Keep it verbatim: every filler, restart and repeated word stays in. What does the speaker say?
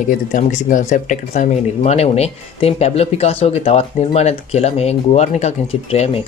ඒකෙදි යම් කිසි කන්සෙප්ට් එකකට තමයි මේක නිර්මාණය වුණේ. ඉතින් පැබ්ලෝ පිකාසෝගේ තවත් නිර්මාණයක් කියලා මේ ගුවර්නිකා කියන චිත්‍රය මේ.